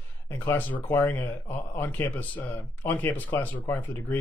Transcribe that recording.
And classes requiring on-campus classes requiring for the degree.